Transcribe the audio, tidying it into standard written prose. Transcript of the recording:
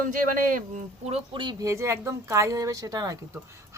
যে মানে পুরোপুরি ভেজে একদম কাই হয়ে যাবে সেটা নয়, কিন্তু।